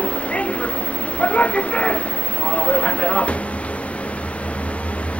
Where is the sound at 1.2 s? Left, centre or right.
Left.